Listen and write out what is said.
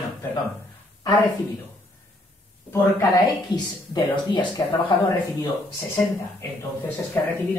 Perdón, ha recibido. Por cada X de los días que ha trabajado ha recibido 60. Entonces es que ha recibido